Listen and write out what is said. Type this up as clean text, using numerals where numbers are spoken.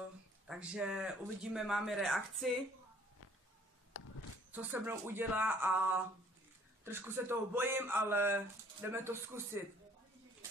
Takže uvidíme mámě reakci, co se mnou udělá, a trošku se toho bojím, ale jdeme to zkusit.